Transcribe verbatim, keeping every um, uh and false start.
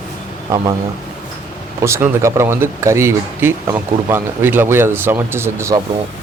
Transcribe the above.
ஆமாங்க, பொசுக்கினதுக்கப்புறம் வந்து கறி வெட்டி நமக்கு கொடுப்பாங்க. வீட்டில் போய் அதை சமைச்சு செஞ்சு சாப்பிடுவோம்.